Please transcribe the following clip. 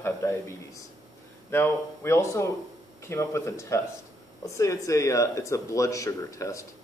Have diabetes. Now, we also came up with a test. Let's say it's a blood sugar test.